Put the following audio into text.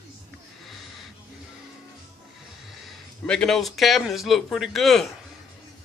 Making those cabinets look pretty good.